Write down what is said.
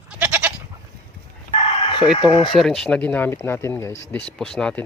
So itong syringe na ginamit natin guys, dispose natin.